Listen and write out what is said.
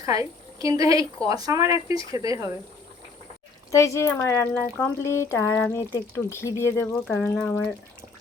খাই, কিন্তু এই কষা আমার এক পিস খেতেই হবে। তো এই যে আমার রান্না কমপ্লিট। আর আমি এতে একটু ঘি দিয়ে দেবো, কারণ আমার।